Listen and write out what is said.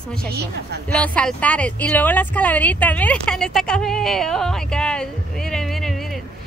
Muchachos. Los altares. Y luego las calaveritas. Miren, esta café. Oh my God. Miren, miren, miren.